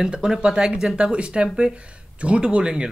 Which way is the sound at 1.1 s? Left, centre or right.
Right.